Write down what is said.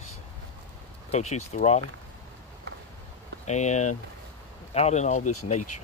Cochise the Roddy, and out in all this nature.